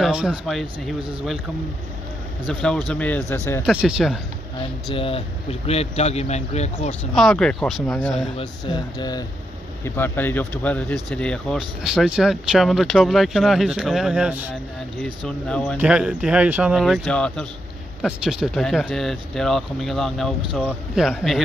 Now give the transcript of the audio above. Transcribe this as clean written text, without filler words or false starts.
Always smiles, and he was as welcome as the flowers of May, as they say. That's it, yeah. And was a great doggy man, great coursing man. Ah, great coursing man, yeah. So he was, and he brought Ballyduff to where it is today, of course. That's right, yeah. Chairman of the club, like, you know, he's, club yes. And his son now, and the highest honour, like. His daughter. That's just it, like, and yeah. They're all coming along now, so yeah. May